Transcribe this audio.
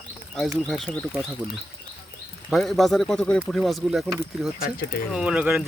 আইজুল ভাইয়ের সঙ্গে একটু কথা বলি। ভাই, এই বাজারে কত করে পুঁটি মাছগুলো এখন বিক্রি হচ্ছে? মনে করেন।